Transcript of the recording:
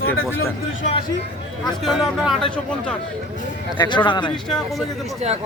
বস্তা। 2980, আজকে হলো আপনার 2850। 100 টাকা নাই। 30 টাকা কমে গেছে।